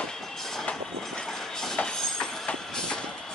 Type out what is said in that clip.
(no speech)